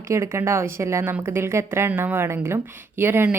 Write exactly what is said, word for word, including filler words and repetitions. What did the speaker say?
എടുക്കേണ്ട ആവശ്യമില്ല. നമുക്കിതിലേക്ക് എത്ര എണ്ണ വേണമെങ്കിലും ഈ ഒരു എണ്ണ.